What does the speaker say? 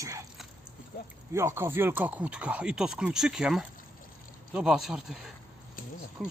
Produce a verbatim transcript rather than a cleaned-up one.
Jaka wielka kłódka. I to z kluczykiem. Zobacz, Artek.